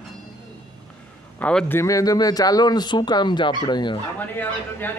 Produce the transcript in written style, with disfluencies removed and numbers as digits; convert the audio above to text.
હવે ધીમે ધીમે ચાલો ને, શું કામ છે આપણે અહીંયા?